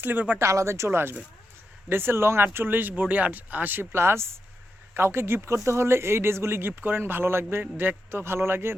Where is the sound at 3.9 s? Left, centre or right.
Right.